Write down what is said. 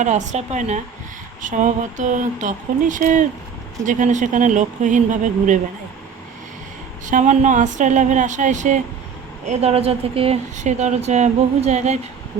আশ্রয় পায় না, স্বভাবত তখনই সে যেখানে সেখানে লক্ষ্যহীনভাবে ঘুরে বেড়ায়। সামান্য আশ্রয় লাভের আশায় সে এ দরজা থেকে সে দরজা বহু জায়গায়।